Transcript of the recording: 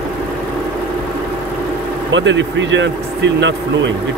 But the refrigerant still not flowing. We